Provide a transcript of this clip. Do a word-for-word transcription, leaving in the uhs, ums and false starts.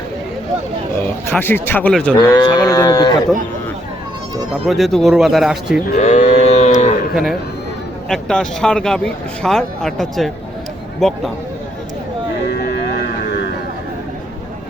আহ, খাসি ছাগলের জন্য ছাগলের জন্য বিখ্যাত। তো তারপরে যেহেতু গরু বাজারে আসছি, এখানে একটা ষাঁড় গাবি, ষাঁড় আর একটা হচ্ছে বকনা।